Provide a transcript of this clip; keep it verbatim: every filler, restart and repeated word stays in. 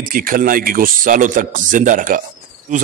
की खलनायकी को सालों तक जिंदा रखा।